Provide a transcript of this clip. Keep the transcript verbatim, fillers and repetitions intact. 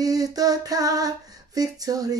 Total victory.